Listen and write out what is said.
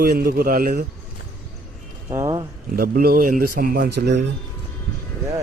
ఎందుకు రాలేదు? డబ్బులు ఎందుకు సంపాదించలేదు?